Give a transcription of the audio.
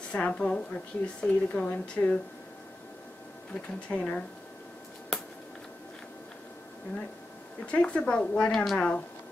Sample or QC to go into the container. And it takes about 1 ml.